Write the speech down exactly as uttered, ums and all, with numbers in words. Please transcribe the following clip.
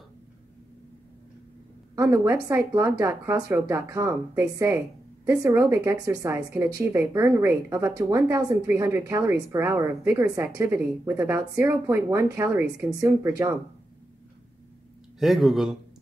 On the website blog dot crossrope dot com, they say, this aerobic exercise can achieve a burn rate of up to one thousand three hundred calories per hour of vigorous activity, with about zero point one calories consumed per jump. Hey Google.